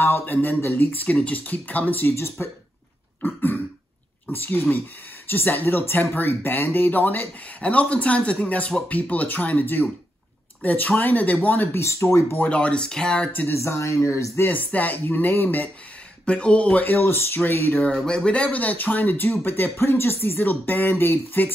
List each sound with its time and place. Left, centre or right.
0.2 s speech: left
1.0 s speech: left
4.3 s speech: left
11.7 s speech: left
12.4 s speech: centre
13.5 s speech: left
16.3 s speech: centre
16.8 s speech: left
18.0 s speech: centre; by 21.5 s left